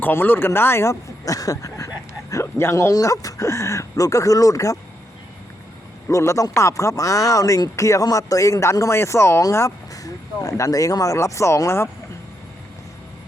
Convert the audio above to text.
ของมันหลุดกันได้ครับ อย่างงงครับ หลุดก็คือหลุดครับ หลุดแล้วต้องปรับครับอ้าวหนึ่งเคลียร์เข้ามาตัวเองดันเข้ามาสองครับ ดันตัวเองเข้ามารับสองแล้วครับ